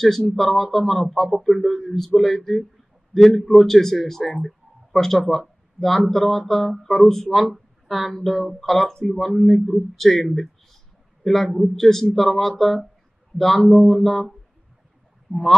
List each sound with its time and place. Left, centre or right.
0.3 s a man's voice: centre
7.3 s a man's voice: centre
10.3 s a sound: centre
11.2 s a man's voice: centre
15.3 s speech: left